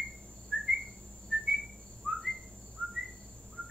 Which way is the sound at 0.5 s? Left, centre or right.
Centre.